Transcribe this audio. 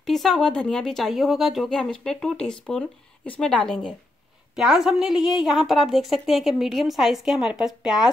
पिसा हुआ धनिया भी चाहिए होगा, जो कि हम इसमें 2 टीस्पून इसमें डालेंगे। प्याज हमने लिए, यहाँ पर आप देख सकते हैं कि मीडियम साइज़ के हमारे पास प्याज।